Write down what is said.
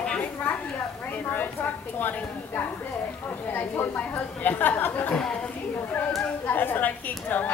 Rocky up Rainbow Truck thinking he got bit, and I told my husband, I was looking at him, he goes, That's what I keep telling.